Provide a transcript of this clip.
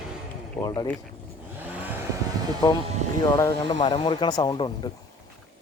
Already ഇപ്പം ഈ അവിടെ കണ്ട് മരം മുറിക്കണ സൗണ്ടുണ്ട്.